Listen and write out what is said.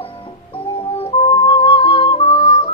(no speech)